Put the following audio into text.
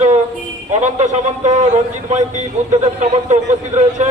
অনন্ত সামন্ত, রঞ্জিত মাইতি, বুদ্ধদেব সামন্ত উপস্থিত রয়েছে।